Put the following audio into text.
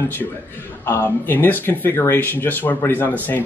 To it. In this configuration, just so everybody's on the same